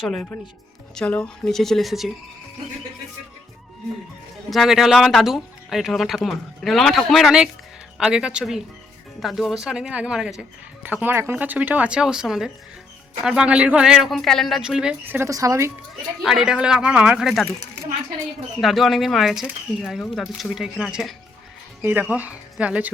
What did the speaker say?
চলো এরপর নিচে চলো, নিচে চলে এসেছি। যাক, এটা হলো আমার দাদু আর এটা হলো আমার ঠাকুমা। এটা হলো আমার ঠাকুমার অনেক আগেকার ছবি। দাদু অবশ্য অনেকদিন আগে মারা গেছে। ঠাকুমার এখনকার ছবিটাও আছে অবশ্য আমাদের। আর বাঙালির ঘরে এরকম ক্যালেন্ডার ঝুলবে সেটা তো স্বাভাবিক। আর এটা হলো আমার মামার ঘরের দাদু। দাদু অনেকদিন মারা গেছে, যাই হোক দাদুর ছবিটা এখানে আছে। এই দেখো দেওয়ালে ছবি।